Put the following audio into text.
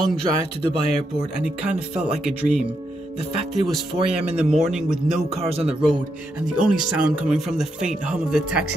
Long drive to Dubai airport, and it kind of felt like a dream. The fact that it was 4 a.m. in the morning with no cars on the road and the only sound coming from the faint hum of the taxi.